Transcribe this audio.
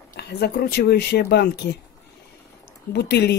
Закручивающие банки, бутыли.